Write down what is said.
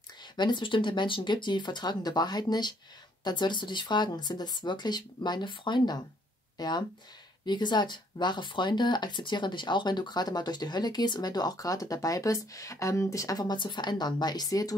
Wenn es bestimmte Menschen gibt, die vertragen die Wahrheit nicht, dann solltest du dich fragen, sind das wirklich meine Freunde? Ja, wie gesagt, wahre Freunde akzeptieren dich auch, wenn du gerade mal durch die Hölle gehst und wenn du auch gerade dabei bist, dich einfach mal zu verändern. Weil ich sehe, du